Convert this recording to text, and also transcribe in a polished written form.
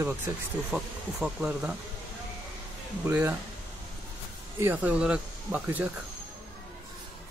Bakacak işte ufak ufaklar da buraya yatay olarak bakacak.